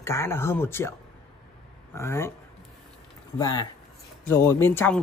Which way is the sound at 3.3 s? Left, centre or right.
Centre.